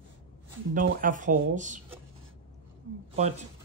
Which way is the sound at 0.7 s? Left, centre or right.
Right.